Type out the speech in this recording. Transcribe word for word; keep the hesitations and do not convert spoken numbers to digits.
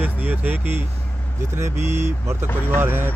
दिए थे कि जितने भी मृतक परिवार हैं।